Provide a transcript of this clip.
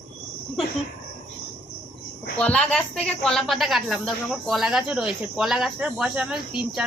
কলা গাছ থেকে কলা পাতা কাটলাম। দেখো আমার কলা গাছও রয়েছে। কলা গাছটার বয়স আমার 3-4।